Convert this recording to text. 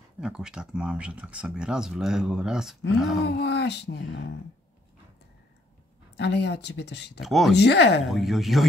Jakoś tak mam, że tak sobie raz w lewo, raz w prawo. No właśnie, no. Ale ja od ciebie też się tak... Oj. Gdzie? Oj, oj, oj.